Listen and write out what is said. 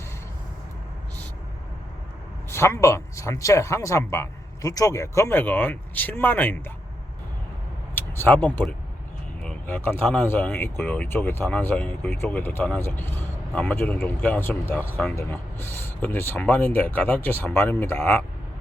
3번 산채 항산반 두 쪽에 금액은 7만원입니다. 4번 뿌리 약간 단한상이 있고요. 이쪽에 단한상이 있고 이쪽에도 단한상, 나머지는 좀 괜찮습니다. 가는 데는. 근데 3반인데 까닥지 3반입니다.